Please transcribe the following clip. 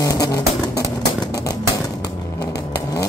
(no speech)